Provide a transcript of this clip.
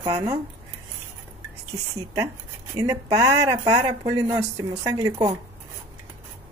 Πάνω στη σίτα. Είναι πάρα πάρα πολύ νόστιμο, σαν γλυκό.